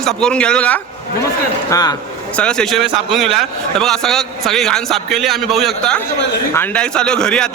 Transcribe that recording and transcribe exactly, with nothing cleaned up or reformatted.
साफ करून घ्याल का? नमस्कार. हां, सगळं सेशन साफ करून गेला. तर बघा, सगळं सगळी घाण साफ केली आम्ही, बघू शकता. आणि डायरेक्ट चालू घरी आता.